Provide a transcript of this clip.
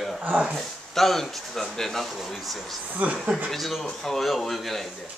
はい。ダウン着てたんで、なんとか泳ぎました。うちの母親は泳げないんで。